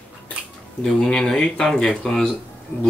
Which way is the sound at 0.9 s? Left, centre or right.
Centre.